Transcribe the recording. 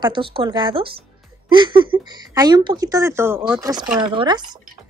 Zapatos colgados. Hay un poquito de todo. Otras podadoras.